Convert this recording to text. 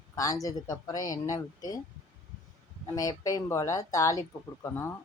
காஞ்சதுக்கப்புறம் எண்ணெய் விட்டு நம்ம எப்பயும் போல் தாளிப்பு கொடுக்கணும்.